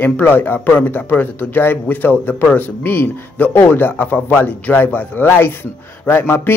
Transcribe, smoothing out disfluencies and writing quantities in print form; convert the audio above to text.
Employ or permit a person to drive without the person being the holder of a valid driver's license. Right, my people?